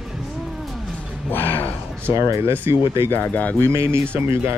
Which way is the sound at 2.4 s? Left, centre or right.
Right.